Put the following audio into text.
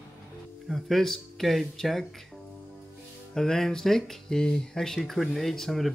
I first gave Jack a lamb's neck. He actually couldn't eat some of the